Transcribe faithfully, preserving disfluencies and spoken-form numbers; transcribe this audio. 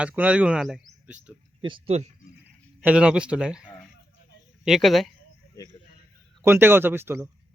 आज कुणाला घेऊन आलाय? पिस्तूल. पिस्तूल. ह्याचं नाव पिस्तूल आहे? एकच आहे? एकच. कोणत्या गावचा पिस्तूल हो?